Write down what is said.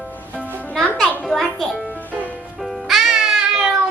น้องแต่งตัวเสร็จ อาร